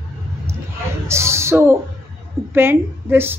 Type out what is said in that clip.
So bend this.